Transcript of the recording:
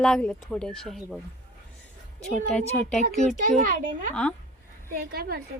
लागल्या थोड्याशा, हे बघा, छोट्या छोट्या, क्यूट क्यूट. झाड आहे ना? आ? ते काय बोलतात?